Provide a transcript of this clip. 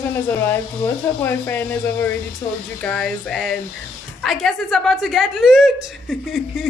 Has arrived with her boyfriend, as I've already told you guys, and I guess it's about to get lit.